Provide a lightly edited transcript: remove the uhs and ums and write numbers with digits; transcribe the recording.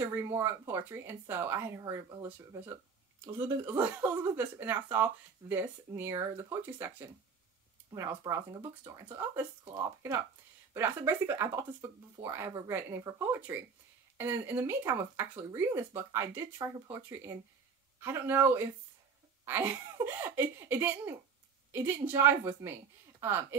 To read more poetry, and so I had heard of Elizabeth Bishop, and I saw this near the poetry section when I was browsing a bookstore, and so, oh, this is cool, I'll pick it up. But I said, basically, I bought this book before I ever read any of her poetry. And then in the meantime of actually reading this book, I did try her poetry, and I don't know if it didn't jive with me.